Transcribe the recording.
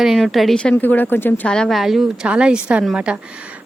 నేను ట్రెడిషన్కి కూడా కొంచెం చాలా వాల్యూ చాలా ఇస్తాను అనమాట.